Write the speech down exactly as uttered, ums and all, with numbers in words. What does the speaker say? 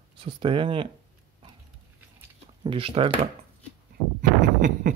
Состояние гештальта.